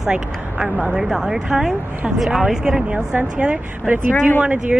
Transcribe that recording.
Like our mother-daughter time. We always get our nails done together. But if you do want to do your